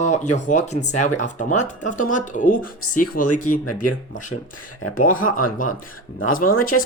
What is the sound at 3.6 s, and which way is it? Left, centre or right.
Speech, left.